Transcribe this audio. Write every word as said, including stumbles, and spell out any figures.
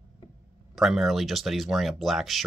Primarily just that he's wearing a black shirt.